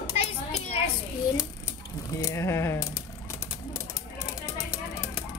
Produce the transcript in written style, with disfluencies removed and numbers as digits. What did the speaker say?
Tayo Steelers win. Yeah.